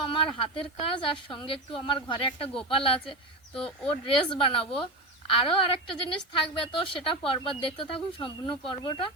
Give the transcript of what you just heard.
আমার হাতের কাজ, আর সঙ্গে একটু আমার ঘরে একটা গোপাল আছে, তো ও ড্রেস বানাবো। আরও আরেকটা জিনিস থাকবে, তো সেটা পরপর দেখতে থাকুন সম্পূর্ণ পর্বটা।